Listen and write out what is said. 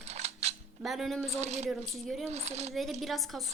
Ben önümü zor görüyorum. Siz görüyor musunuz? Ve de biraz kas.